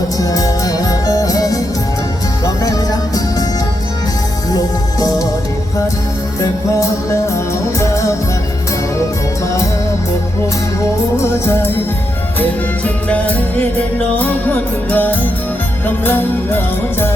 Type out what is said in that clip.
ใจ ร้องได้ไหมจ๊ะ ลมบ่ได้พัดแต่ความหนาวมาพัดเข้ามาปกคลุมหัวใจ เป็นเช่นใดเด็กน้องคนไกล กำลังเหงาใจ